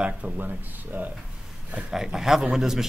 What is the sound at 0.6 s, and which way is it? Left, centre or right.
Speech, right.